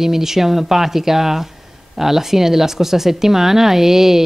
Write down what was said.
Di medicina omeopatica alla fine della scorsa settimana e